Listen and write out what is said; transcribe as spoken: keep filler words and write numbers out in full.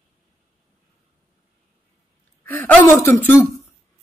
I want some soup.